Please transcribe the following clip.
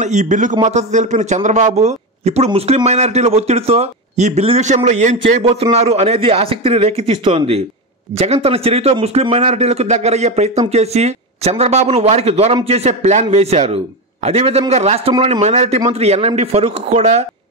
ఈ బిల్లుకు మద్దతు తెలిపిన చంద్రబాబు ఇప్పుడు ముస్లిం మైనారిటీల ఒత్తిడితో ఈ బిల్లు విషయంలో ఏం చేయబోతున్నారు అనేది ఆసక్తిని రేకెత్తిస్తోంది. జగన్ తన చర్యతో ముస్లిం మైనారిటీలకు దగ్గరయ్యే ప్రయత్నం చేసి చంద్రబాబును వారికి దూరం చేసే ప్లాన్ వేశారు. అదేవిధంగా రాష్ట్రంలోని మైనారిటీ మంత్రి ఎన్ఎండి ఫరూక్ కూడా